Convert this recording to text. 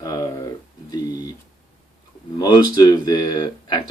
The most of the active